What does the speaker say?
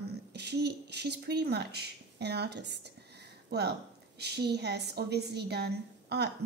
She's pretty much an artist. Well, she has obviously done art.